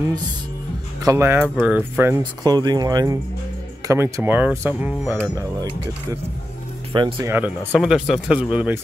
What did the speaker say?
Collab or Friends clothing line coming tomorrow or something. I don't know, like the Friends thing, I don't know. Some of their stuff doesn't really make sense.